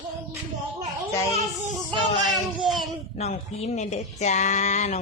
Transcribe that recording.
ใจซอย น้องพิมพ์เนี่ยเด้อจ้าน้อง